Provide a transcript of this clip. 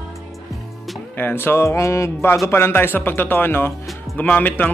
Ayan. So kung bago pa lang tayo sa pagtotono, gumamit lang